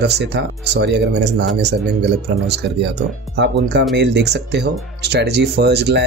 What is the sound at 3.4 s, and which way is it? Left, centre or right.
Speech, right.